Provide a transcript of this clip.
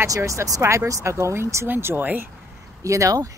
That your subscribers are going to enjoy, you know.